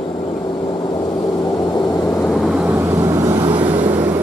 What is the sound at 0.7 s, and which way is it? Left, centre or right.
Vehicle, centre.